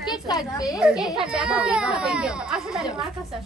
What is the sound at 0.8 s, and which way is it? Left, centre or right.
Speech, centre.